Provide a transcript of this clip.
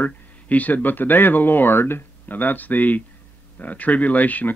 He said, but the day of the Lord, now that's the tribulation.